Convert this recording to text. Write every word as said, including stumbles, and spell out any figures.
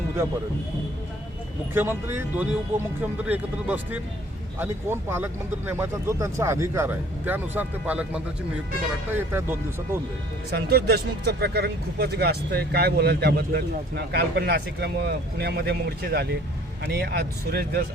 उद्यापर्यंत मुख्यमंत्री, दोन्ही उपमुख्यमंत्री एकत्र बसतील आणि कोण पालकमंत्री नेमायचा जो त्यांचा अधिकार आहे, त्यानुसार ते पालकमंत्र्याची नियुक्ती मला वाटतं येत्या दोन दिवसात होऊन जाईल. संतोष देशमुखचं प्रकरण खूपच गाजतंय, काय बोलाल त्याबद्दल? ना- काल पण नाशिकला म- पुण्यामध्ये मोर्चे झाले आणि आज सुरेश धस.